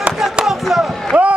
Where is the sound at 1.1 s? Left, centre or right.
Right.